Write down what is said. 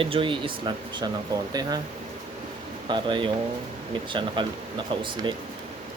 Medyo i-slant siya ng konti ha, para yung meat siya nakausli.